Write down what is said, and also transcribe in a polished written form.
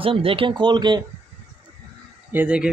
देखें खोल के, ये देखें।